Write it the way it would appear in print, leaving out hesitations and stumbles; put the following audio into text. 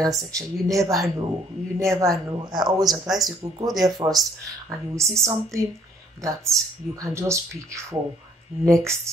Section. You never know. You never know. I always advise people go there first and you will see something that you can just pick for next.